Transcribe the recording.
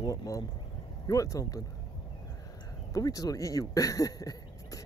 What, Mom? You want something? But we just want to eat you.